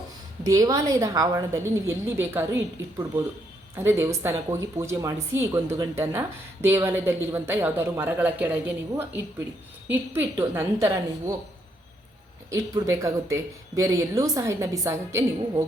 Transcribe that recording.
ದೇವಾಲಯದ ಆವರಣದಲ್ಲಿ ನೀವು ಎಲ್ಲಿ ಬೇಕಾದರೂ ಇಟ್ಬಿಡ್ಬೋದು. ಅಂದರೆ ದೇವಸ್ಥಾನಕ್ಕೆ ಹೋಗಿ ಪೂಜೆ ಮಾಡಿಸಿ ಈಗ ಒಂದು ಗಂಟನ್ನು ದೇವಾಲಯದಲ್ಲಿರುವಂಥ ಯಾವ್ದಾದ್ರು ಮರಗಳ ಕೆಳಗೆ ನೀವು ಇಟ್ಬಿಡಿ. ಇಟ್ಬಿಟ್ಟು ನಂತರ ನೀವು ಇಟ್ಬಿಡ್ಬೇಕಾಗುತ್ತೆ. ಬೇರೆ ಎಲ್ಲೂ ಸಹ ಇದನ್ನ ಬಿಸಾಕೋಕ್ಕೆ ನೀವು.